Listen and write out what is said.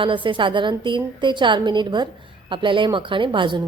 असे साधारण 3 ते 4 मिनिटभर आपल्याला हे मखाणे भाजून.